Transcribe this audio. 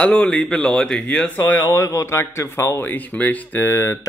Hallo liebe Leute, hier ist euer Eurotruck TV. Ich möchte